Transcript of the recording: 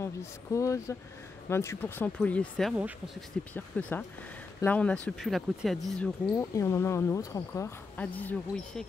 Viscose, 28% polyester. Bon, je pensais que c'était pire que ça. Là, on a ce pull à côté à 10 € et on en a un autre encore à 10 € ici avec